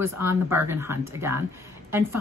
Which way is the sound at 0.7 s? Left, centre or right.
Centre.